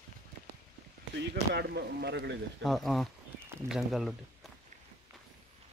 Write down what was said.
ಈಗ ಕಾಡು ಮರಗಳಿದೆ ಅಷ್ಟೇ. ಹಾಂ ಹಾಂ, ಜಂಗಲ್.